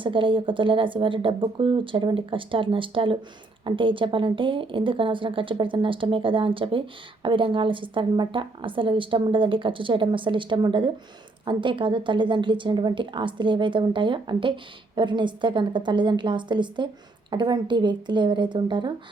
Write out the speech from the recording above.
గల ఈ యొక్క తులరాశి వారు డబ్బుకు వచ్చేటువంటి కష్టాలు, నష్టాలు అంటే చెప్పాలంటే ఎందుకు అనవసరం ఖర్చు పెడుతున్న నష్టమే కదా అని చెప్పి ఆ విధంగా ఆలోచిస్తారనమాట. అసలు ఇష్టం ఉండదండి ఖర్చు చేయడం, అసలు ఇష్టం ఉండదు. అంతేకాదు తల్లిదండ్రులు ఇచ్చినటువంటి ఆస్తులు ఏవైతే ఉంటాయో, అంటే ఎవరైనా ఇస్తే కనుక తల్లిదండ్రులు ఆస్తులు ఇస్తే అటువంటి వ్యక్తులు ఎవరైతే ఉంటారో.